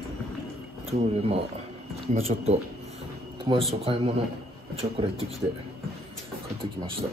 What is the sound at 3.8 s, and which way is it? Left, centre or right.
Speech, centre.